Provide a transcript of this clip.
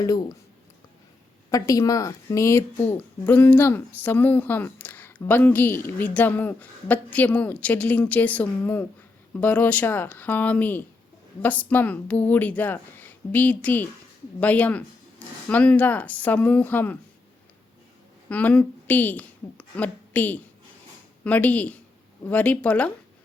పటిమ నేర్పు, బృందం సమూహం, భంగి విధము, భత్యము చెల్లించే సొమ్ము, భరోసా హామీ, భస్మం బూడిద, భీతి భయం, మంద సమూహం, మంటి మట్టి, మడి వరి పొలం.